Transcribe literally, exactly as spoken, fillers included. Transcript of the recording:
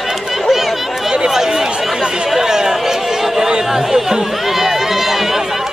Il n'y avait pas eu, c'était juste... Euh, il y avait pas trop.